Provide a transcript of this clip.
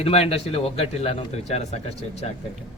Cinema ಇಂಡಸ್ಟ್ರಿಲಿ ಒಗ್ಗಟ್ಟಿಲ್ಲ ಅನ್ನೋಂಥ ವಿಚಾರ ಸಾಕಷ್ಟು ಚರ್ಚೆ ಆಗ್ತಾ ಇದೆ.